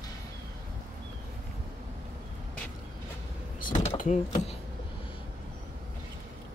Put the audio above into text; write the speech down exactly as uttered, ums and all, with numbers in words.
So cool.